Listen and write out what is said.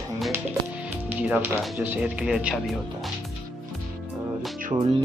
होंगे जीरा फ्राई, जो सेहत के लिए अच्छा भी होता है। और छोलनी।